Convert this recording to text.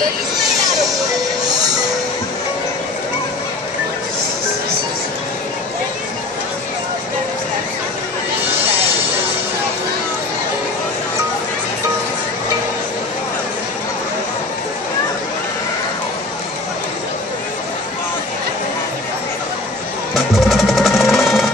(no speech)